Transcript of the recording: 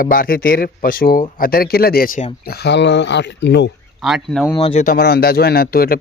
12થી 13 પશુઓ અત્યારે કેટલા દે છે એમ? હાલ 8-9. 8-9માં જો તમારો અંદાજ હોય ને તો એટલે.